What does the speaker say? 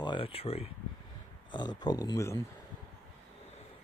Tree. The problem with them.